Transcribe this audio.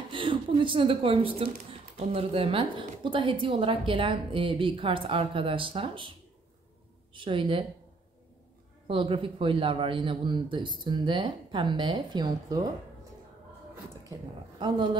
Bunun içine de koymuştum. Onları da hemen. Bu da hediye olarak gelen bir kart arkadaşlar. Şöyle holografik foiller var yine bunun da üstünde. Pembe, fiyonklu. Bu da kenara alalım.